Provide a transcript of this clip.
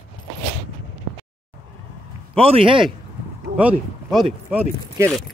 Bodhi, hey! Bodhi, Bodhi, Bodhi, get it.